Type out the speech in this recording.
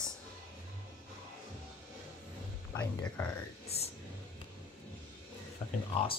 Binder cards. Fucking awesome.